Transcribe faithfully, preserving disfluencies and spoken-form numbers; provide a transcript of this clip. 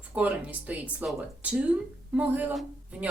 В корені стоїть слово tomb – могила. В